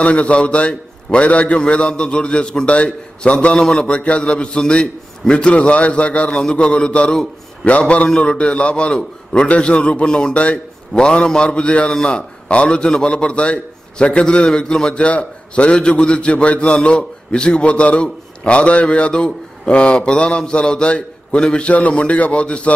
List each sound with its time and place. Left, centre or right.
0.0 s a man's voice: left